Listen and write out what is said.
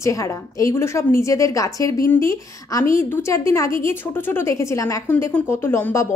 চেহারা। এইগুলো সব নিজেদের গাছের ভিন্ডি। আমি 2-4 দিন আগে গিয়ে ছোট ছোট দেখেছিলাম, এখন দেখুন কত লম্বা।